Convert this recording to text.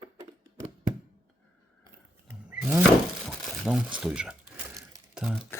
Dobrze. O, pardon, stójże. Tak.